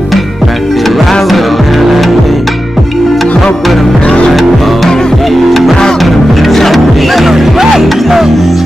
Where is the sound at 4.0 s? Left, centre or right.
Centre.